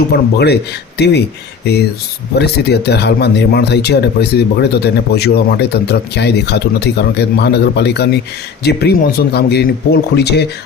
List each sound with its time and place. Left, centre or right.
0.1 s speech: left
2.4 s speech: left